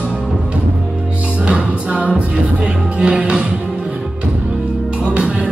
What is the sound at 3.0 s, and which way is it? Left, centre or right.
Music, right.